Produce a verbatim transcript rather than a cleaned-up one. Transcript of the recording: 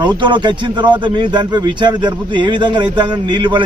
ప్రభుత్వంలోకి వచ్చిన తర్వాత మేము దానిపై విచారణ జరుపుతూ ఏ విధంగా రైతాంగం నీళ్లు ఇవ్వాలి.